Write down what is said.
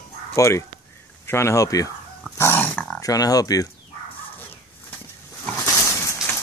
Buddy, trying to help you. Trying to help you.